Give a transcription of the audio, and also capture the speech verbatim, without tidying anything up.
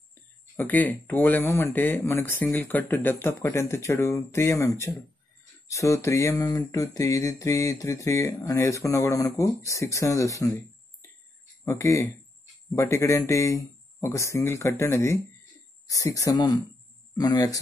Okay, twelve MM అంటే మనకు single cut depth of cut ఎంత ఇచ్చాడు? త్రీ ఎంఎం ఇచ్చాడు. So three mm into three, ఇది three three three అని వేసుకున్నా కూడా మనకు సిక్స్ అనేది వస్తుంది. ఓకే, బట్ ఇక్కడ ఏంటి, ఒక సింగిల్ కట్ అనేది సిక్స్ ఎంఎం మనం ఎక్స్.